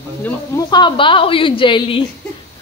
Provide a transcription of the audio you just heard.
Mukha ba o yung jelly?